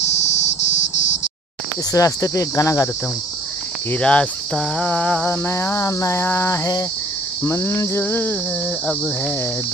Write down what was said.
इस रास्ते पे एक गाना गा देता हूँ कि रास्ता नया नया है, मंजिल अब है।